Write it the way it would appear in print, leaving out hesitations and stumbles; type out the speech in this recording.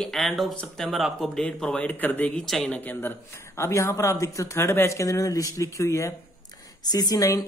End of सितंबर आपको update provide कर देगी चाइना के अंदर। अब यहाँ पर आप देखते हो थर्ड बैच के अंदर इन्होंने लिस्ट लिखी हुई है। CC9।